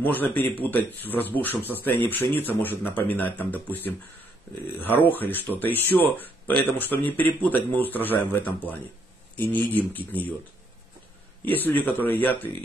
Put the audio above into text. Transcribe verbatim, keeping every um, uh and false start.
Можно перепутать в разбухшем состоянии пшеница, может напоминать там, допустим, горох или что-то еще. Поэтому, чтобы не перепутать, мы устражаем в этом плане и не едим китниот. Есть люди, которые едят.